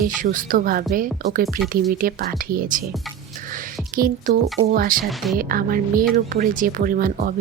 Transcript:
সুস্থভাবে ওকে পৃথিবীতে পাঠিয়েছে। কিন্তু ও আসাতে আমার মেয়ের উপরে যে পরিমাণ।